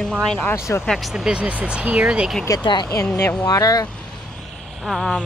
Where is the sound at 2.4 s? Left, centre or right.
Left.